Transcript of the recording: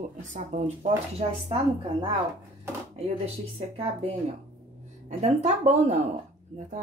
Um sabão de pote que já está no canal. Aí eu deixei secar bem, ó. Ainda não tá bom, não, ó. Ainda tá.